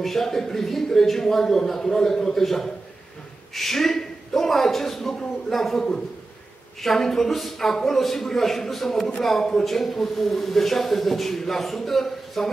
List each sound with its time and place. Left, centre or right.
0.0 s a man's voice: centre